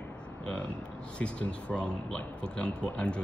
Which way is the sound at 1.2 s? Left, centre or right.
Left.